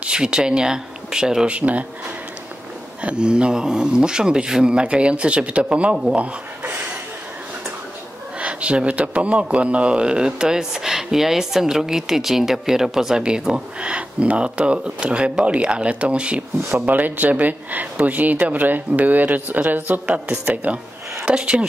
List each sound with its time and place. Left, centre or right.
0.0 s speech: centre
1.5 s speech: right
3.0 s speech: right
8.4 s a man's voice: right
16.8 s speech: right; by 21.6 s centre